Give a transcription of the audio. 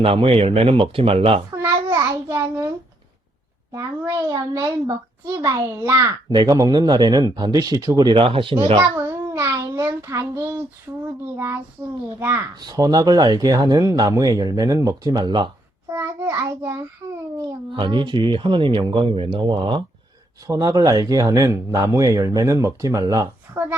나무의 열매는 먹지 말라. 선악을 알게 하는 나무의 열매는 먹지 말라. 네가 먹는 날에는 반드시 죽으리라 하시니라. 네가 먹는 날에는 반드시 죽으리라 하시니라. 선악을 알게 하는 나무의 열매는 먹지 말라. 선악을 알게 하는 하나님의 영광. 아니지. 하나님 영광이 왜 나와? 선악을 알게 하는 나무의 열매는 먹지 말라.